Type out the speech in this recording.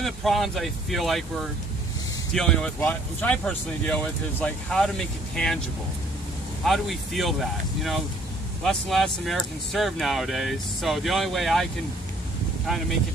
One of the problems I feel like we're dealing with, which I personally deal with, is like how to make it tangible. How do we feel that? You know, less and less Americans serve nowadays, so the only way I can kind of make it